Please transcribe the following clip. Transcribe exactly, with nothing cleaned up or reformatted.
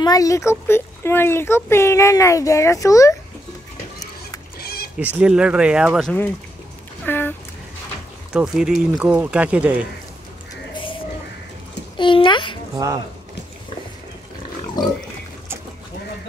मल्ली को पी, मल्ली को पीने नहीं दे रहा सूर, इसलिए लड़ रहे हैं आपस में। हाँ। तो फिर इनको क्या किया जाए? इन्हें? हाँ।